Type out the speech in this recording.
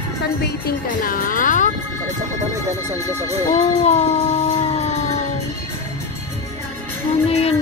Sunbathing ka na? Sakit sa mata na, kaya nag-sunglass ako eh. Oh, wow! Ano yun?